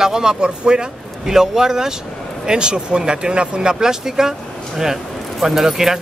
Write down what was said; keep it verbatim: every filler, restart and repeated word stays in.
La goma por fuera y lo guardas en su funda. Tiene una funda plástica, cuando lo quieras.